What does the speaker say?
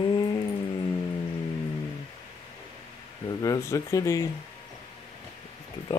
Here goes the kitty. The dog.